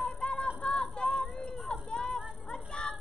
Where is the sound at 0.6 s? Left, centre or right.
Centre.